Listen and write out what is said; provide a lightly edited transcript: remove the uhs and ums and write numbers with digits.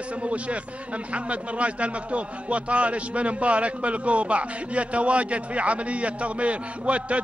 سمو الشيخ محمد بن راشد المكتوم وطارش بن مبارك بالقوبع يتواجد في عملية تضمير.